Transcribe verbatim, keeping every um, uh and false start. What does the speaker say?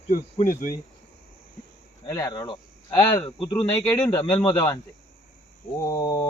કોને જોઈ? એટલે રડો, આ કૂતરું નહીં કેડ્યું ને, રમેલમાં જવાનું છે. ઓ.